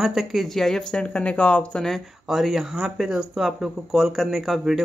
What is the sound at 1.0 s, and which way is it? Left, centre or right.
Speech, left.